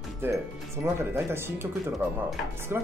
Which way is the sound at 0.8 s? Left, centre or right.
Centre.